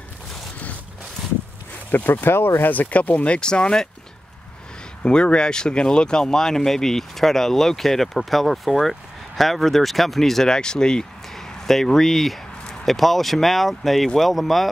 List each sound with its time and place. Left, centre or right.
1.9 s speech: left
2.7 s speech: left
3.3 s speech: centre
5.0 s speech: centre